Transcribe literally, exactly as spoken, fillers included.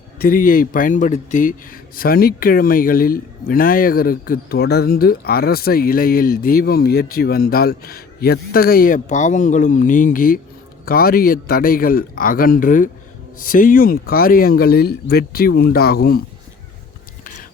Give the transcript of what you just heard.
திரியை பயன்படுத்தி சனிக்கிழமைகளில் விநாயகருக்கு தொடர்ந்து அரச இலையில் தீபம் ஏற்றி வந்தால் எத்தகைய பாவங்களும் நீங்கி காரிய தடைகள் அகன்று செய்யும் காரியங்களில் வெற்றி உண்டாகும்.